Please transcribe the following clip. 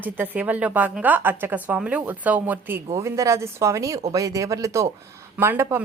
సేవల్లో భాగంగా అర్చక స్వాములు ఉత్సవమూర్తి గోవిందరాజస్వామిని ఉభయ దేవర్లతో మండపం.